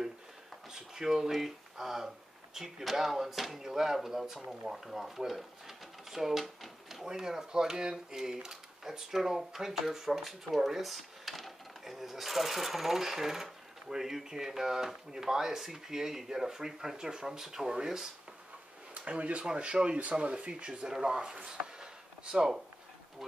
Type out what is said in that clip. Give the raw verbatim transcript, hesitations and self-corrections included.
Securely um, keep your balance in your lab without someone walking off with it. So we're gonna plug in a external printer from Sartorius, and there's a special promotion where you can, uh, when you buy a C P A, you get a free printer from Sartorius. And we just wanna show you some of the features that it offers. So